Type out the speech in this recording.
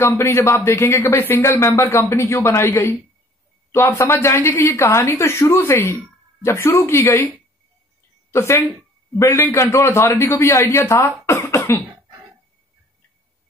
Company जब आप देखेंगे कि भाई single member company क्यों बनाई गई, तो आप समझ जाएंगे कि ये कहानी तो शुरू से ही जब शुरू की गई तो सिंध building control authority को भी आइडिया था।